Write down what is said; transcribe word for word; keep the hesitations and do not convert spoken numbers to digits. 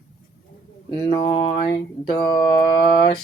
নয়, দশ।